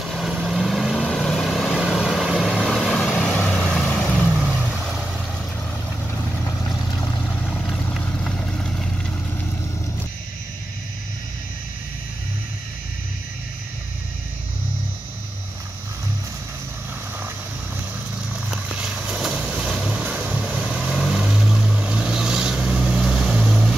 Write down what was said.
(no speech)